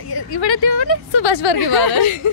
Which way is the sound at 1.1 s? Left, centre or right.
Left.